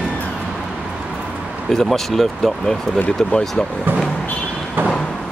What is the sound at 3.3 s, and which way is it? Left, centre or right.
Speech, centre.